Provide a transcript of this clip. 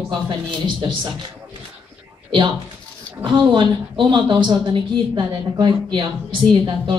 Cafe Niinistössä. Ja haluan omalta osaltani kiittää teitä kaikkia siitä, että